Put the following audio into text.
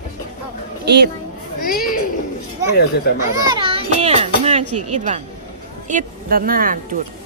Eat. Helyezzetem már be. Here, másik, itt van. Itt the nánจุด.